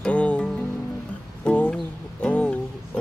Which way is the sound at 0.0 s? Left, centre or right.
Centre.